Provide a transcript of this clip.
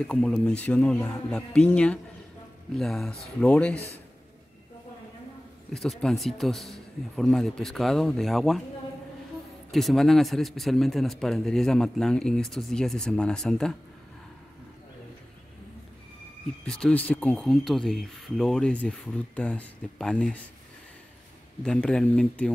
Como lo menciono, la piña, las flores, estos pancitos en forma de pescado, de agua, que se van a hacer especialmente en las panaderías de Amatlán en estos días de Semana Santa. Y pues todo este conjunto de flores, de frutas, de panes, dan realmente